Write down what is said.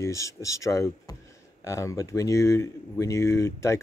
Use a strobe. But when you take